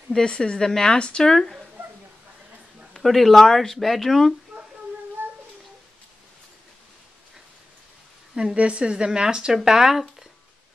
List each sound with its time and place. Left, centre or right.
0.1 s speech: centre
2.9 s speech: centre
8.4 s a woman's voice: centre